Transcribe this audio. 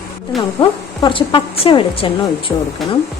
നമുക്ക് കുറച്ച് പച്ച വെളിച്ചെണ്ണ ഒഴിച്ചു കൊടുക്കണം.